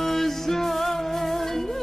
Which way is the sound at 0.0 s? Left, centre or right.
Centre.